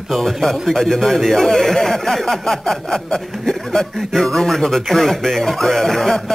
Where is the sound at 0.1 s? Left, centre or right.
Centre.